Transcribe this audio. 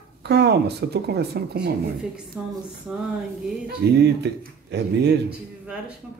Calma, só estou conversando com a mamãe. Infecção no sangue. É mesmo? Tive várias complicações.